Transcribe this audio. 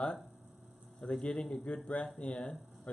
Are they getting a good breath in? Are